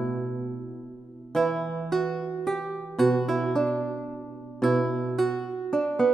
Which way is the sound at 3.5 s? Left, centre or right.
Centre.